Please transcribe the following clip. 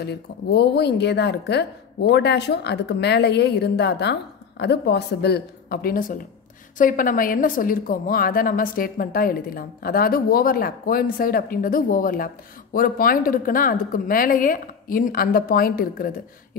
சொல்லியிருக்கோம். ஓவும் இங்கே தான் இருக்குது, ஓ டேஷும் அதுக்கு மேலேயே இருந்தால் தான் அது பாசிபிள் அப்படின்னு சொல்கிறோம். ஸோ இப்போ நம்ம என்ன சொல்லியிருக்கோமோ அதை நம்ம ஸ்டேட்மெண்ட்டாக எழுதலாம். அதாவது ஓவர்லேப், கோயின்சைட் அப்படின்றது ஓவர்லேப். ஒரு பாயிண்ட் இருக்குன்னா அதுக்கு மேலேயே அந்த பாயிண்ட் இருக்கிறது.